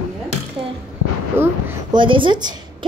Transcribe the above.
Okay. Ooh, what is it?